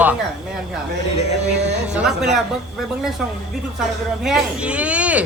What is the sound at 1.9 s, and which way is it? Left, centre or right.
Speech, centre.